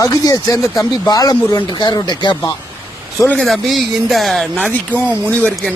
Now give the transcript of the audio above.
பகுதியை சேர்ந்த தம்பி பாலமுருகன் இருக்காரு, அவர்கிட்ட கேட்பான். சொல்லுங்க தம்பி, இந்த நதிக்கும் முனிவருக்கும்.